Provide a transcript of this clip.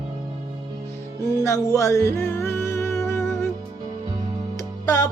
Nang walang.